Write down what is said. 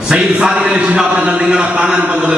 സയ്യിദ് സാദിഖ് അലി ശിഹാബ് തങ്ങൾ നിങ്ങളെ കാണാൻ വന്നത്.